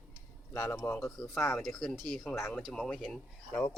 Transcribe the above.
เวลาเรามองก็คือฝ้ามันจะขึ้นที่ข้างหลังมันจะมองไม่เห็นเราก็